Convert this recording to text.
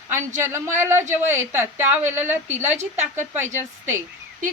आणि जन्माला जेव्हा येतात त्यावेळेला तिला जी ताकद पाहिजे असते ती.